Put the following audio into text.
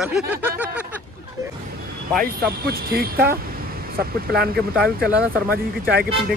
भाई सब कुछ ठीक था, सब कुछ प्लान के मुताबिक चल रहा था। शर्मा जी की चाय के पीने।